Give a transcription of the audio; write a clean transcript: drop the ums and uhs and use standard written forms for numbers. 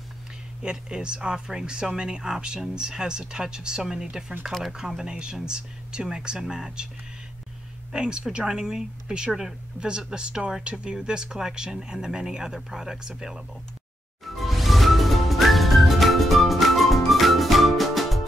It is offering so many options, has a touch of so many different color combinations to mix and match. Thanks for joining me. Be sure to visit the store to view this collection and the many other products available.